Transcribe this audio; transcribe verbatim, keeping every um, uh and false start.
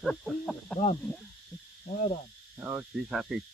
Done. Well done. Oh, she's happy.